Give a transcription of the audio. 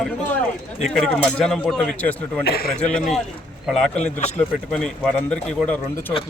ఇక్కడికి మధ్యాహ్నం పూట విచ్చేసినటువంటి ప్రజలని వాళ్ళ ఆకలిని దృష్టిలో పెట్టుకొని వారందరికీ కూడా రెండు చోట్ల.